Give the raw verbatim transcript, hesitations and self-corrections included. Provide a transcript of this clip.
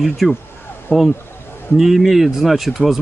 YouTube, он не имеет, значит, возможности.